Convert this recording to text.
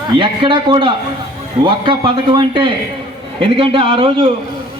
ఎక్కడా కూడా ఒక్క పథకం అంటే, ఎందుకంటే ఆ రోజు